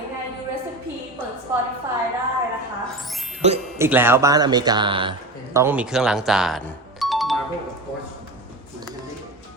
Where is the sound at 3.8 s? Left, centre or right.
Centre.